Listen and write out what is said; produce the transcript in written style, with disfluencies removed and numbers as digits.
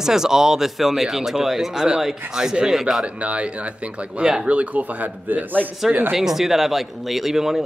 This has all the filmmaking toys. Yeah, like the things that I dream about at night, I'm like, sick. and I think like, wow, it'd be really cool if I had this. Like certain things too that I've lately been wanting.